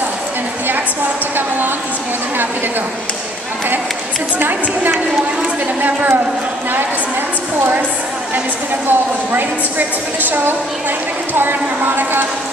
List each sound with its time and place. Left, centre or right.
4.4 s a woman's voice: right
8.8 s a woman's voice: right